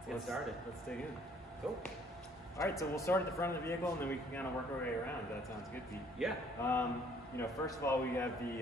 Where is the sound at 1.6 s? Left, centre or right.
Centre.